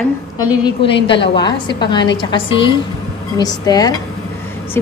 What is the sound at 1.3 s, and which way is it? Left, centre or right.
A woman's voice, centre.